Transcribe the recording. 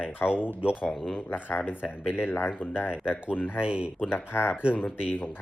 เขายกของราคาเป็นแสนไปเล่นร้านคุณได้ แต่คุณให้คุณภาพเครื่องดนตรีของ